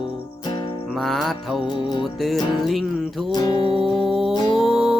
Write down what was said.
หมาเฒ่าตื่นลิงทู